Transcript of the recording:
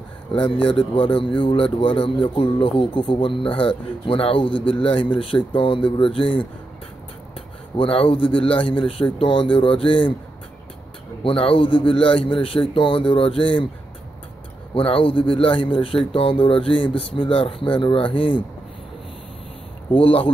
لم يلد ولم يولد ولم يكن له كفوا أحد. ونعوذ بالله من الشيطان الرجيم. ونعوذ بالله من الشيطان الرجيم. ونعوذ بالله من الشيطان الرجيم. ونعوذ بالله من الشيطان الرجيم. بسم الله الرحمن الرحيم. هو الله.